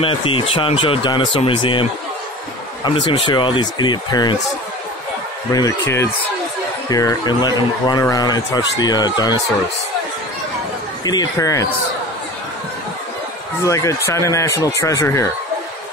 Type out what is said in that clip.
I'm at the Changzhou Dinosaur Museum. I'm just going to show you all these idiot parents bring their kids here and let them run around and touch the dinosaurs. Idiot parents. This is like a China national treasure here.